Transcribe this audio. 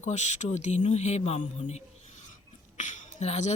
কষ্ট দিনু হে ব্রাহ্মণে। রাজা।